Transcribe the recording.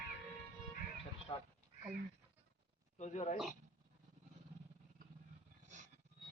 Start. Close your eyes.